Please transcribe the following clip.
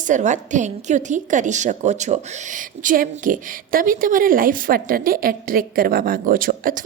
શરૂઆત thank યુથી કરી શકો છો. જેમ કે તમે તમારા લાઈફ પાર્ટનરને એટ્રેક્ટ કરવા માંગો છો અથવા